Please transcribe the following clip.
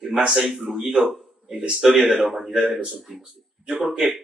Que más ha influido en la historia de la humanidad en los últimos tiempos. Yo creo que